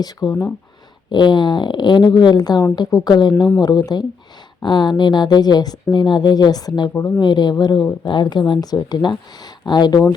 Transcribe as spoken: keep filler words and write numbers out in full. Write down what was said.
పట్టించుకోను. ఏనుగు వెళ్తూ ఉంటే కుక్కలు ఎన్నో మొరుగుతాయి. నేను అదే చేస్ నేను అదే చేస్తున్నా ఇప్పుడు. మీరు ఎవరు బ్యాడ్ కమెంట్స్ పెట్టినా I don't.